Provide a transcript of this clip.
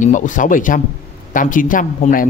Những mẫu 6700, 8900 hôm nay em.